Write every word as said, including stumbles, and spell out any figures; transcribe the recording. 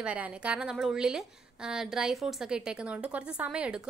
വരാൻ. കാരണം നമ്മൾ ഉള്ളിൽ ഡ്രൈ ഫ്രൂട്ട്സ് ഒക്കെ ഇട്ടേക്കുന്നതുകൊണ്ട് കുറച്ച് സമയം എടുക്കും.